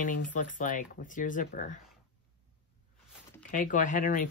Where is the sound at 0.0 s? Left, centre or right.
Left.